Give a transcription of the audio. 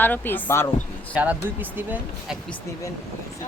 12 piece. 12 piece. যারা 2 piece নেবেন, 1 piece নেবেন।